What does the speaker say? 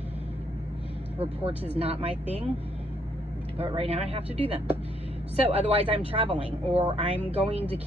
Reports is not my thing, but right now I have to do them. So otherwise I'm traveling or I'm going to